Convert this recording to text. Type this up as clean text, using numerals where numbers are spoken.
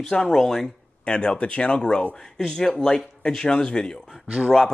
Keeps on rolling and help the channel grow is you like and share on this video. Drop